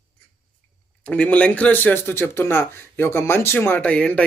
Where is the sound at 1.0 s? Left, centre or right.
Left.